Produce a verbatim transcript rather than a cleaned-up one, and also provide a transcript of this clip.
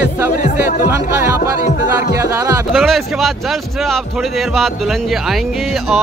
सब्री से दुल्हन का यहाँ पर इंतजार किया जा रहा है। दगड़ियों इसके बाद जस्ट अब थोड़ी देर बाद दुल्हन जी आएंगी और।